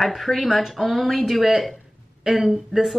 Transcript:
I pretty much only do it in this